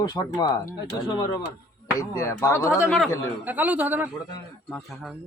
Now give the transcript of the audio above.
Shot মার। এই দে বাবা খেলো। কালু 2000 মার। মাথা।